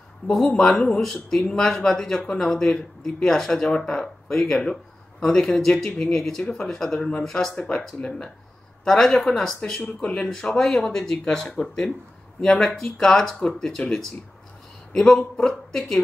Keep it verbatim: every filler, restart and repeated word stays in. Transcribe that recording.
বহু মানুষ তিন মাস বাদে যখন আমাদের দ্বীপে আসা যাওয়াটা হয়ে গেল, আমাদের এখানে জেটি ভেঙে গেছিল, ফলে সাধারণ মানুষ আসতে পারছিলেন না। তারা যখন আসতে শুরু করলেন, সবাই আমাদের জিজ্ঞাসা করতেন যে আমরা কি কাজ করতে চলেছি, এবং প্রত্যেকে।